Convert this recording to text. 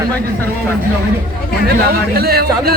मुंबईतील सर्व वंचित आघाडी.